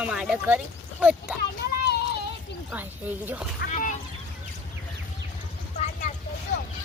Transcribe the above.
માડે કરી બધા. આ થઈ ગયો.